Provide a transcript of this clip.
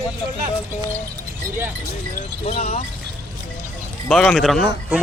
बघा मित्रांनो.